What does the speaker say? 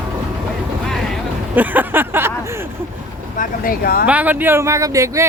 มากับเด็กเหรอ มาคนเดียวหรือมากับเด็กเว้ย